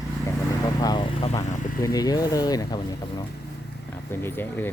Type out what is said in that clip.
แต่วันนี้ก็เข้ามาหาเพื่อนๆเยอะๆเลยนะครับ วันนี้ครับเนาะ หาเพื่อนเยอะแยะเลย